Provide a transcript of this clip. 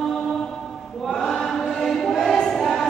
Cuando en vuestra